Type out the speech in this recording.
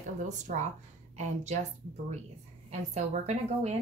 A little straw and just breathe. And so we're gonna go in.